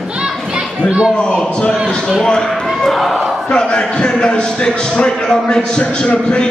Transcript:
Meanwhile, Turkish Delight got that kendo stick straight to the midsection of Keith.